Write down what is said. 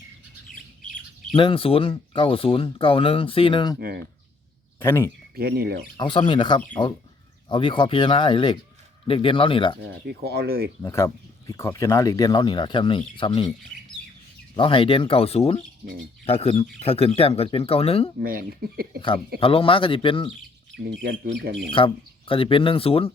10 90 91 41 เออ แค่นี้ เพียงนี้แล้ว เอาซ้ำนี่นะครับ เอาวิเคราะห์พิจารณาไอ้เลขเด่นเรานี่แหละ เออพี่ขอเอาเลย นะครับพิเคราะห์พิจารณาเลขเด่นเรานี่แหละแค่นี้ซ้ำนี่เราให้เด่น90 นี่ ถ้าขึ้นแต้มก็จะเป็น91 แม่น ครับถ้าลงมาก็จะเป็น 1แต้ม0แต้ม1 ครับ ก็จะเป็น10